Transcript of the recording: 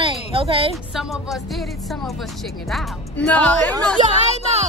Okay. Some of us did it, some of us chickened out. No, ain't no. Yeah, I know.